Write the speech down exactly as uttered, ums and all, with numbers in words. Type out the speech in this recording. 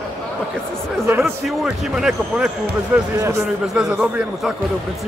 Pa kad se sve zavrti, uvek ima neko po neku bez veze izgubljenu i bez veze dobijenu, tako da u principu